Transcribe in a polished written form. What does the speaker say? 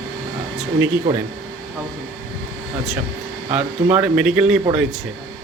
আচ্ছা, উনি কি করেন? আচ্ছা, আর তোমার মেডিকেল নিয়ে পড়ার ইচ্ছে?